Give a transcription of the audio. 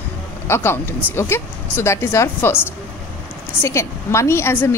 accountancy. Okay, so that is our first. Second, money as a